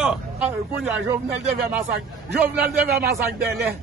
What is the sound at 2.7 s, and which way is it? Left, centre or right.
Speech, right.